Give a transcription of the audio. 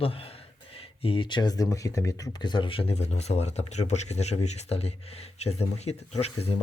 І через димохід там є трубки, зараз вже не видно завару, там три бочки з нержавіючої сталі через димохід, трошки знімаю.